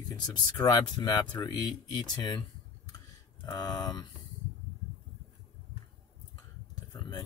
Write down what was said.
You can subscribe to the map through eTune. Different menu.